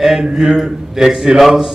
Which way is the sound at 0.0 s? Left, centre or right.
Centre.